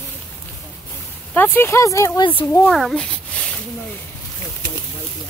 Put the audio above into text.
That's because it was warm. Even though it's like right.